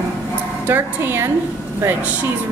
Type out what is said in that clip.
Dark tan, but she's